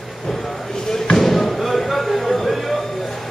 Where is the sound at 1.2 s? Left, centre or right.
Centre.